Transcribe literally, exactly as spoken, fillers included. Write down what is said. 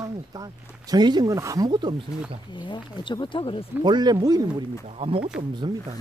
딱 정해진 건 아무것도 없습니다. 예, 애초부터 그렇습니다. 본래 무일물입니다. 아무것도 없습니다.